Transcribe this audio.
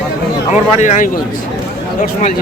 আমার বাড়ি রানীগঞ্জ, 10 মাইল।